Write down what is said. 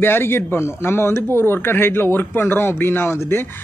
Barricade பண்ணும். நம்ம வந்து இப்போ ஒரு ஒர்க்கர் ஹைட்டில் ஒர்க் பண்ணுறோம் அப்படின்னா வந்துட்டு